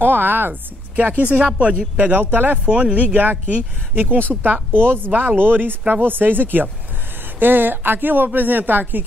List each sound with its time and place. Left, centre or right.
0.0 s speech: right
1.1 s speech: right
2.6 s speech: right
3.1 s speech: right
4.4 s speech: right